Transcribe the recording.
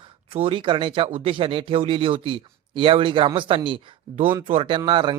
चोरी करण्याच्या उद्देशाने ठेवलेली होती. यावेळी ग्रामस्थांनी दोन चोरट्यांना रंग.